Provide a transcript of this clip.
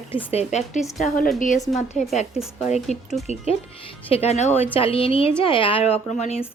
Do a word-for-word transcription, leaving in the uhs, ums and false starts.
প্র্যাকটিসে প্র্যাকটিসটা হলো ডিএস মাঠে প্র্যাকটিস করে কিট্টু ক্রিকেট, সেখানেও ওই চালিয়ে নিয়ে যায়। আর অক্রমণী।